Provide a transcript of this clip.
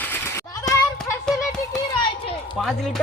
দাদা, এর ফ্যাসিলিটি কি রয়েছে? 5 লিটার।